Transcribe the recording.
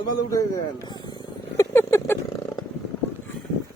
উঠে গেল।